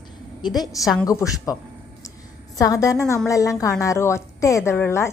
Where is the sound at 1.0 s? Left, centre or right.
Centre.